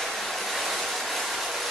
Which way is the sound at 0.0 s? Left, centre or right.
Centre.